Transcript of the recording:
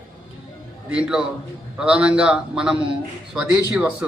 దీంట్లో ప్రధానంగా మనము స్వదేశీ వస్తువులు.